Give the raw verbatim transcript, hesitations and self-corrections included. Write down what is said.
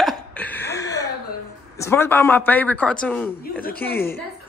SpongeBob my favorite cartoon as a kid.